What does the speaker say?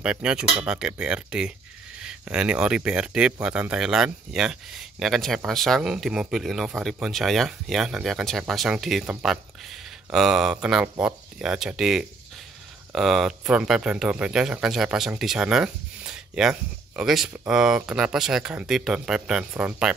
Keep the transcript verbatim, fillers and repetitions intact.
Pipe-nya juga pakai B R D. Nah, ini ori B R D buatan Thailand ya. Ini akan saya pasang di mobil Innova Reborn saya ya. Nanti akan saya pasang di tempat eh, knalpot ya. Jadi eh, front pipe dan down pipe-nya akan saya pasang di sana ya. Oke, eh, kenapa saya ganti down pipe dan front pipe?